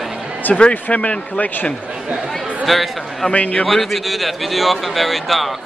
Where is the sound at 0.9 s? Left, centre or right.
Left.